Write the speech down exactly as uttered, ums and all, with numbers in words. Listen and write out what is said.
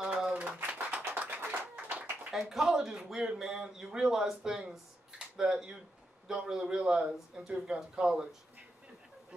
Um, and college is weird, man. You realize things that you don't really realize until you've gone to college.